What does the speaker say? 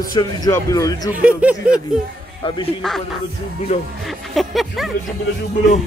Di giubilo, di giubilo, avvicinati. Avvicini il quadro giubilo. Giubilo, giubilo, giubilo.